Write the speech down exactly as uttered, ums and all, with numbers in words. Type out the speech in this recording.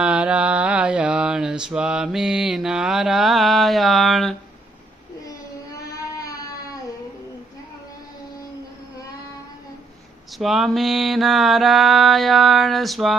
Narayan Swami Narayan Swami Narayan.